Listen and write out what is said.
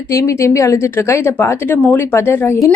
தேம்பி தேம்பி அழுதுட்டு இருக்கா. இதை பார்த்துட்டு மௌலி பதறா. என்ன